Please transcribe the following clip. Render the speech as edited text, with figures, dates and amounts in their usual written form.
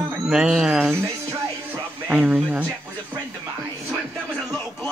Man. I remember. Jack was a friend of mine. That was a low blow.